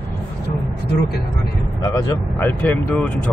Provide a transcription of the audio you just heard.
좀 부드럽게 나가네요. 나가죠? RPM도 좀.